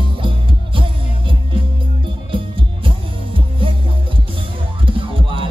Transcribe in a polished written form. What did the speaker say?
กูว่า